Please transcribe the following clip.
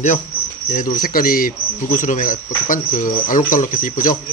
얘네도 색깔이 불그스름해, 그 알록달록해서 이쁘죠?